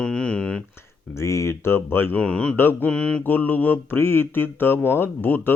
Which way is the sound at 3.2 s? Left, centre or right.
Left.